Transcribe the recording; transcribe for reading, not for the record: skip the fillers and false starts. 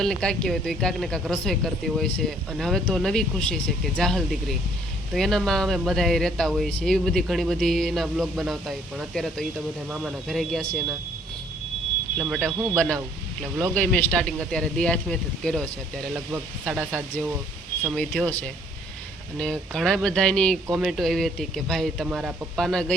કાકી હોય તો એ કાંઈક ને કાંઈક રસોઈ કરતી હોય છે. અને હવે તો નવી ખુશી છે કે જાહલ દીકરી, તો એનામાં અમે બધા રહેતા હોઈએ છીએ. એવી બધી ઘણી બધી એના બ્લોગ બનાવતા હોય, પણ અત્યારે તો એ તો બધા મામાના ઘરે ગયા છે એના, એટલા માટે હું બનાવું. એટલે વ્લોગ મેં સ્ટાર્ટિંગ અત્યારે દી હાથમેથી જ કર્યો છે. અત્યારે લગભગ 7:30 જેવો સમય થયો છે. અને ઘણા બધાની કોમેન્ટો એવી હતી કે ભાઈ, તમારા પપ્પાના ગયા.